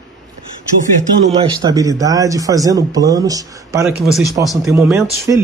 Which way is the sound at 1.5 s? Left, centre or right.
Centre.